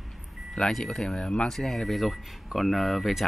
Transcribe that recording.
Là anh chị có thể mang chiếc xe này về rồi. Còn về trả.